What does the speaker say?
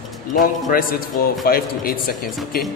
Long press it for 5 to 8 seconds, okay?